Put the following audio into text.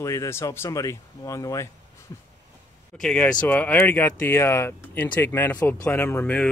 Hopefully this helps somebody along the way. Okay guys, so I already got the intake manifold plenum removed.